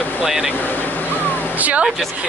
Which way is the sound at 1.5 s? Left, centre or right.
Right.